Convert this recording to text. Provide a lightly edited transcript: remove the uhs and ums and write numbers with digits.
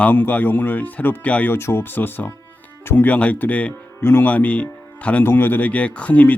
마음과 영혼을 새롭게 하여 주옵소서. 존귀한 가족들의 유능함이 다른 동료들에게 큰 힘이